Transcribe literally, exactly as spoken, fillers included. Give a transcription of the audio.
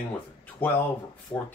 With a twelve or fourteen.